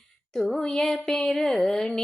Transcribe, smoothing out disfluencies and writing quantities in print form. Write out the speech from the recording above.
தூய பெரு.